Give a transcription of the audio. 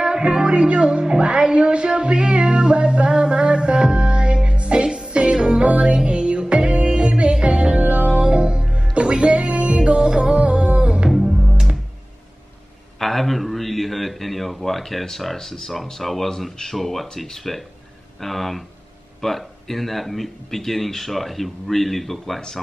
I haven't really heard any of YK Osiris' songs, so I wasn't sure what to expect. But in that beginning shot, he really looked like